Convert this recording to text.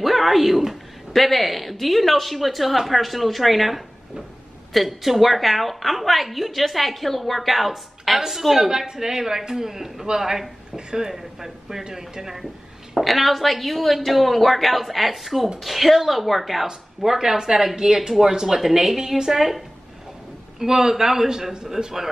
Where are you? Baby, do you know she went to her personal trainer to work out? I'm like, you just had killer workouts at school. I was supposed to go back today, but I couldn't. Well, I could, but we were doing dinner. And I was like, you were doing workouts at school, killer workouts, workouts that are geared towards what, the Navy, you said? Well, that was just this one.